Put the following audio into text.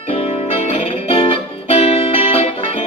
(no speech)